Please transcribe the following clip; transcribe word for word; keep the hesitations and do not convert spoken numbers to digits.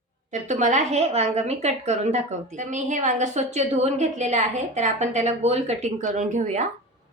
तर तुम्हाला हे वांग मी कट करून दाखवते. तर मी हे वांग स्वच्छ धुवून घेतलेलं आहे. तर आपण त्याला गोल कटिंग करून घेऊया.